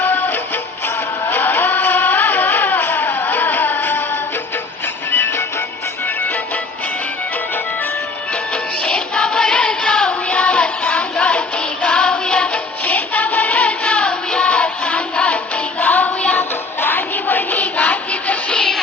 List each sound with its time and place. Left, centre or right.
0.0 s music: left
8.8 s music: centre
10.1 s music: left
12.8 s music: left
15.8 s hands: left
16.8 s music: left